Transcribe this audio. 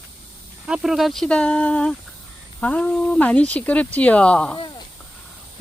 앞으로 갑시다. 아우, 많이 시끄럽지요?